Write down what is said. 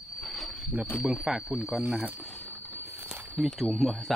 เดี๋ยวไปเบิ่งฟากพุ่นก่อนนะครับ มีจูมบ่